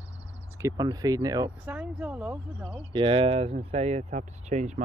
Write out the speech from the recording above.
Let's keep on feeding it up. Signs all over though. Yeah, I was going to say, I have to change my